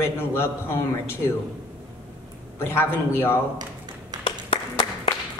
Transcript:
Written a love poem or two, but haven't we all?